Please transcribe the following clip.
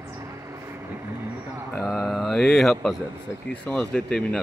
Aí, rapaziada, isso aqui são as determinações.